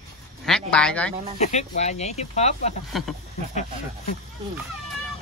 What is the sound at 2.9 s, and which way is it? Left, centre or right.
Speech, centre.